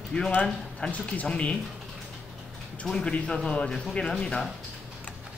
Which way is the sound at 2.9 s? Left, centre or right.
Left.